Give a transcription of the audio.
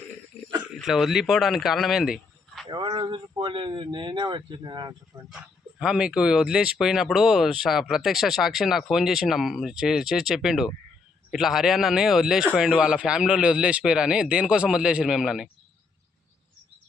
ఇట్లా వదిలిపోవడానికి కారణం ఏంది? ఎవరు వదిలిపోలేదు, నేనే వచ్చిన అనుకుంటా. మీకు వదిలేసిపోయినప్పుడు ప్రత్యక్ష సాక్షి నాకు ఫోన్ చేసి చెప్పిండు, ఇట్లా హర్యానాని వదిలేసిపోయిండు, వాళ్ళ ఫ్యామిలీ వాళ్ళు వదిలేసిపోయారని. దేనికోసం వదిలేసారు మిమ్మల్ని?